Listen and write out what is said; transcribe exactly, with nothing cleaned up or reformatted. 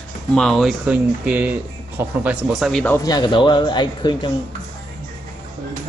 មកឲ្យឃើញគេផុសក្នុង Facebook សាវីដេអូផ្ញើកដោឯងឃើញចឹង។